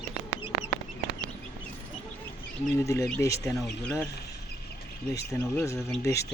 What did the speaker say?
Büyüdüler, 5 tane oldular. 5 tane oldular zaten, 5.